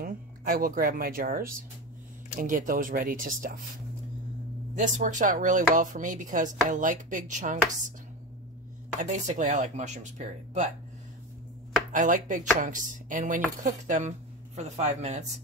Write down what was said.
I will grab my jars and get those ready to stuff. This works out really well for me because I like big chunks. I like mushrooms, period. But I like big chunks, and when you cook them for the 5 minutes,